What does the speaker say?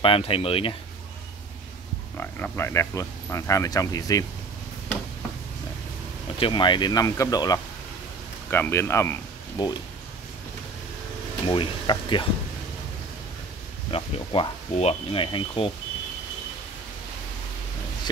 Em thay mới nhé. Loại lắp lại đẹp luôn, bằng than ở trong thì zin. Một chiếc máy đến 5 cấp độ lọc, cảm biến ẩm, bụi, mùi các kiểu, lọc hiệu quả, bù ẩm những ngày hanh khô.